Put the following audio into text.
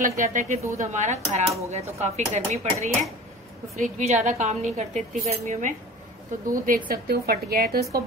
लग जाता है कि दूध हमारा खराब हो गया। तो काफ़ी गर्मी पड़ रही है तो फ्रिज भी ज़्यादा काम नहीं करते इतनी गर्मियों में। तो दूध देख सकते हो फट गया है, तो इसको।